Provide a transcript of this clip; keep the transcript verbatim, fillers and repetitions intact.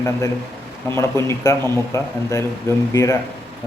എന്തായാലും നമ്മുടെ പൊന്നിക്ക മമ്മൂക്ക എന്തായാലും ഗംഭീര.